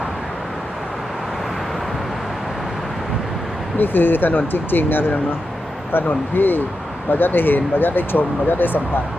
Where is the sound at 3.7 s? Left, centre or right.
Left.